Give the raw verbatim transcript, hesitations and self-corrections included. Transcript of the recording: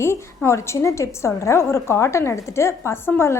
நான் ஒரு சின்ன டிப் சொல்கிறேன். ஒரு காட்டன் எடுத்துகிட்டு பசும்பால்.